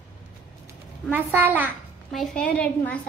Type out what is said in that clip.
Masala, my favourite masala.